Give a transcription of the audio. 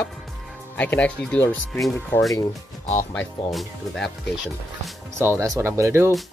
I can actually do a screen recording off my phone through the application. So that's what I'm gonna do.